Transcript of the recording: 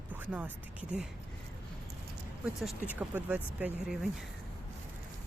Пухнастики, диви. Оця штучка по 25 гривень.